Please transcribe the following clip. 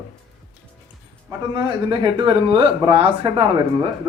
മറ്റൊന്ന്, ഇതിന്റെ ഹെഡ് വരുന്നത് ബ്രാസ് ഹെഡാണ് വരുന്നത്. ഇത്.